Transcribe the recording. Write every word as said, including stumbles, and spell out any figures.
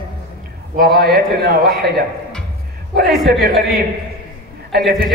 ورايتنا واحدة، وليس بغريب أن.